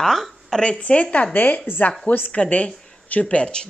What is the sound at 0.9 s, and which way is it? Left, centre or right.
Speech, left.